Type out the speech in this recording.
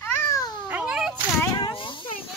I'm gonna try.